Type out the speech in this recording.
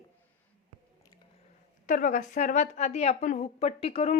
तर बघा, सर्वात आधी आपण हुकपट्टी करून.